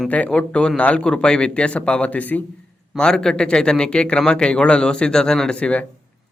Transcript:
ಒಟ್ಟು 4 ರೂಪಾಯಿ ವ್ಯತ್ಯಾಸ ಪಾವತಿಸಿ ಮಾರುಕಟ್ಟೆ ಚೈತನ್ಯಕ್ಕೆ ಕ್ರಮ ಕೈಗೊಳ್ಳಲು ಸಿದ್ಧತೆ ನಡೆಸಿವೆ.